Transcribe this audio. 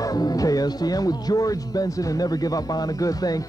KSTN with George Benson and Never Give Up on a Good Thing.